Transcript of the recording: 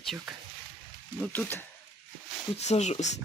Ну тут сажу.